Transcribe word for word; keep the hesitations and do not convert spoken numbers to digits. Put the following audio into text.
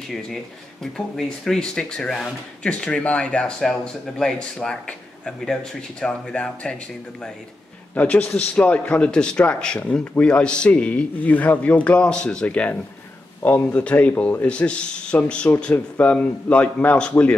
Using it, we put these three sticks around just to remind ourselves that the blade's slack and we don't switch it on without tensioning the blade. Now, just a slight kind of distraction, we I see you have your glasses again on the table. Is this some sort of um, like Mouse Williams?